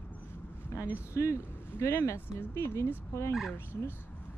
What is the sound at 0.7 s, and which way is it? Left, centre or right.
Speech, left.